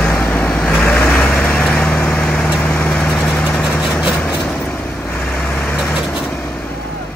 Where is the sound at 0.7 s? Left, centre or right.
Left.